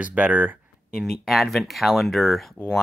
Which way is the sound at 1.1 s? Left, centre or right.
Centre.